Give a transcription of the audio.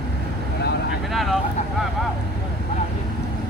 ไม่ได้หรอกบ้าเปล่า